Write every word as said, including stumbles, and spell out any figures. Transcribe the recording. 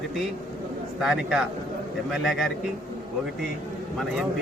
ఒకటి స్థానిక ఎమ్మెల్యే గారికి, ఒకటి మన ఎంపీ.